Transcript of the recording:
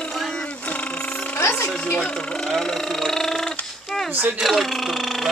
You said you liked the. I don't know if you liked. You said you liked the.